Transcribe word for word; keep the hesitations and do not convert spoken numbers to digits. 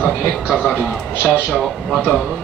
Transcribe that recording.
係員、車掌、または。